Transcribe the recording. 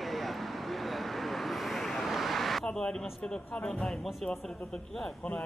カードありますけど、カードない、もし忘れたときは、この。